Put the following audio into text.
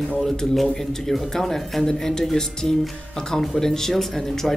In order to log into your account, and then enter your Steam account credentials and then try.